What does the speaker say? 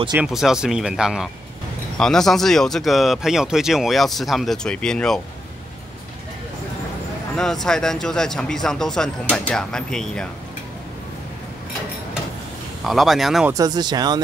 我今天不是要吃米粉汤啊。好，那上次有这个朋友推荐我要吃他们的嘴边肉。那菜单就在墙壁上，都算铜板价，蛮便宜的。好，老板娘，那我这次想要。